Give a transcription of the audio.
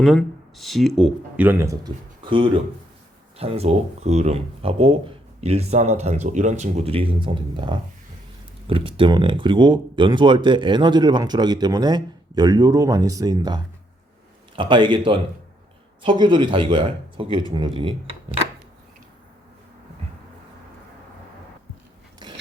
또는 CO 이런 녀석들. 그름, 탄소, 그름하고 일산화탄소 이런 친구들이 생성된다. 그렇기 때문에 그리고 연소할 때 에너지를 방출하기 때문에 연료로 많이 쓰인다. 아까 얘기했던 석유들이 다 이거야. 석유의 종류들이.